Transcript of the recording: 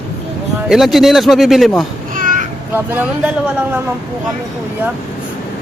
Ilang tsinelas mabibili mo? Grabe naman, dalawa lang naman po kami, kuya.